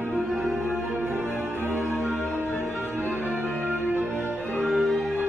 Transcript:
(no speech)